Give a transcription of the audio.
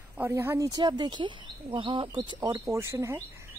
और यहाँ नीचे आप देखिए, वहाँ कुछ और पोर्शन है।